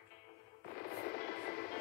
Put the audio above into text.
(no speech)